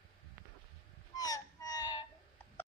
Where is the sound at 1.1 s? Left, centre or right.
Centre.